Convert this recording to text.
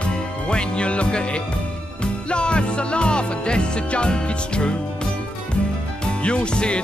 When you look at it, life's a laugh and death's a joke, it's true. You'll see it.